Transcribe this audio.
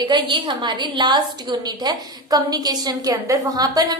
ये हमारी last unit है कम्युनिकेशन के अंदर, वहां पर हम।